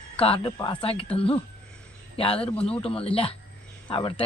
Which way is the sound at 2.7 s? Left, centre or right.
Left.